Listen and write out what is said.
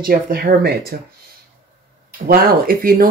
Of the Hermit. Wow, if you know.